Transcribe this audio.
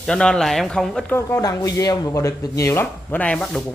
Cho nên là em không ít có đăng video mà bò đực được nhiều lắm. Bữa nay em bắt được một.